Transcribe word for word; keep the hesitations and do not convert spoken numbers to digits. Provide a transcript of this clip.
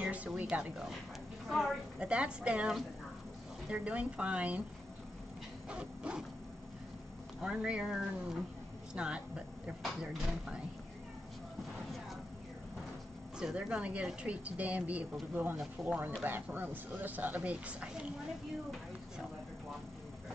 Here, so we gotta go. Sorry. But that's them. They're doing fine. Ornery and it's not, but they're, they're doing fine. So they're gonna get a treat today and be able to go on the floor in the back room, so this ought to be exciting. Can one of you So.